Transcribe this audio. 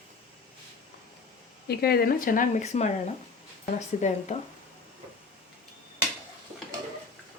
ಈಗ ಇದನ್ನು ಚೆನ್ನಾಗಿ ಮಿಕ್ಸ್ ಮಾಡೋಣ, ಕಾಣಿಸ್ತಿದೆ ಅಂತ.